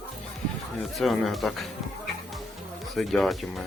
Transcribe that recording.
І оце вони отак сидять у мене.